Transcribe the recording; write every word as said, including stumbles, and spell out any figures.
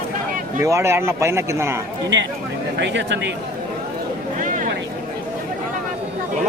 మీ వాడు ఏడన్నా పైన కిందనా? ఈయనే ట్రై చేస్తుంది.